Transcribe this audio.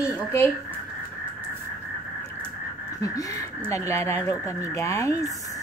Okay? Naglalaro kami, guys.